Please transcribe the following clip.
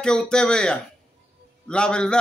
Que usted vea la verdad.